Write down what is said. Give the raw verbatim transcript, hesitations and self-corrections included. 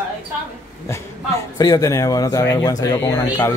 Frío tenemos, no te da vergüenza yo con gran calor.